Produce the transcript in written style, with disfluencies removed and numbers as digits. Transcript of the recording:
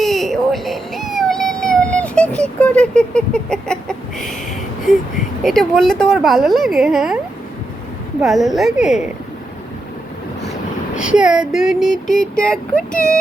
ওলিলি ওলিলি ওলিলি কি করে? এটা বললে তোমার ভালো লাগে? হ্যাঁ, ভালো লাগে। সাধুনি টিটা কুটি।